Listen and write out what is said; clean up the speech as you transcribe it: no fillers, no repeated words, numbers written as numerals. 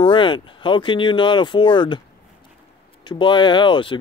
Rent. How can you not afford to buy a house? If